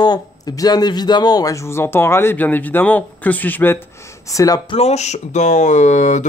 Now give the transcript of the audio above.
Bien évidemment, ouais, je vous entends râler, bien évidemment, que suis-je bête? C'est la planche de